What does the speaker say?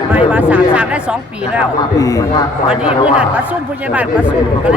ไม่ว่าสร้างได้2 ปีแล้ว อืม วันนี้มื้อนั้นประชุมผู้ใหญ่บ้านประชุมก็เลย